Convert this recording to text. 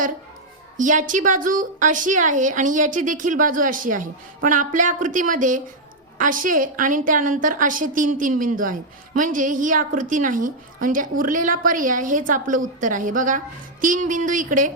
याची बाजू अशी आहे आणि याची देखील बाजू अशी आहे, पण आपल्या आकृतीमध्ये असे आणि त्यानंतर असे तीन तीन बिंदू आहेत, म्हणजे ही आकृती नाही, म्हणजे उरलेला पर्याय हेच आपलं उत्तर आहे. बघा, तीन बिंदू इकडे.